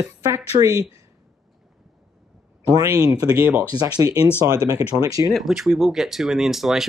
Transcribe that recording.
The factory brain for the gearbox is actually inside the mechatronics unit, which we will get to in the installation.